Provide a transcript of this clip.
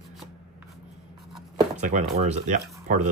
It's like, wait a minute, where is it? Yeah, part of